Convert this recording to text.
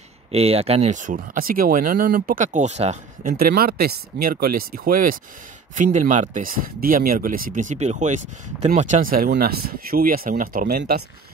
Acá en el sur. Así que bueno, no, poca cosa. Entre martes, miércoles y jueves, fin del martes, día miércoles y principio del jueves, tenemos chance de algunas lluvias, algunas tormentas.